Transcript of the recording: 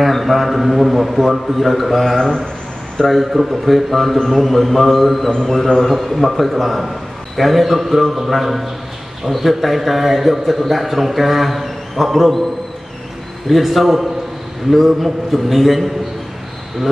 បានចំនួន1200ក្បាល ត្រីគ្រប់ប្រភេទបានចំនួន10620ក្បាល។ ការងារគ្រប់គ្រងកម្លាំង អង្គភាពតែងតែយកចិត្តទុកដាក់ក្នុងការអប់រំរៀនសូត្រលើមុខជំនាញ។